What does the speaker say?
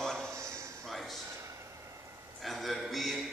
In Christ, and that we